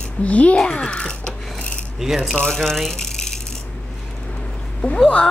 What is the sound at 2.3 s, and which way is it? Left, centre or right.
Speech, centre.